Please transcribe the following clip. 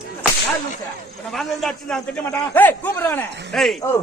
யார் லூசா? நான் வாங்க அடிச்சு நான் திட்ட மாட்டான். ஏய், கூப்பிடுறானே. டேய்.